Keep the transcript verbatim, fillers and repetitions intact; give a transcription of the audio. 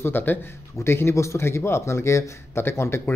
তাতে গোটেইখিনি বস্তু থাকিব, আপোনালোকে তাতে কণ্টেক্ট কৰিব।